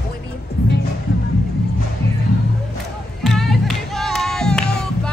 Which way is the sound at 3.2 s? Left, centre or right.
Centre.